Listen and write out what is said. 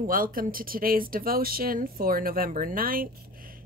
Welcome to today's devotion for November 9th.